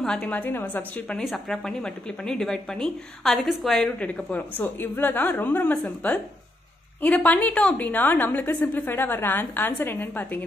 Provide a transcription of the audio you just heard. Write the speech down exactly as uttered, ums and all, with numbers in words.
மாற்றி மாற்றி நம்ம சப்ஸ்டியூட் பண்ணி, சப்ட்ராக்ட் பண்ணி, மல்டிப்ளை பண்ணி, டிவைட் பண்ணி அதுக்கு ஸ்கொயர் ரூட் எடுக்க போகிறோம். ஸோ இவ்வளோ தான், ரொம்ப ரொம்ப சிம்பிள். இதை பண்ணிட்டோம் அப்படின்னா நம்மளுக்கு சிம்பிளிஃபைடாக வர்ற ஆன்சர் என்னன்னு பார்த்தீங்கன்னா.